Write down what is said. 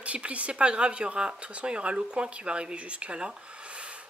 Petit pli, c'est pas grave, il y aura, de toute façon, il y aura le coin qui va arriver jusqu'à là.